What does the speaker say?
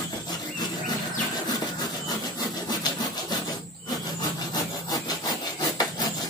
(no speech)